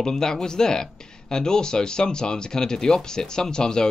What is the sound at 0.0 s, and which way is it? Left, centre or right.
A man's voice, centre.